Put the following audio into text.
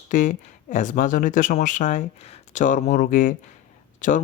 অ্যাজমাজনিত সমস্যায়, চর্মরোগে।